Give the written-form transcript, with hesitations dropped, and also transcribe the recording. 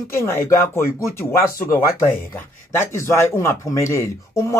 Inkinga yakho ukuthi wasuke wagxeka, that is why ungaphumeleli.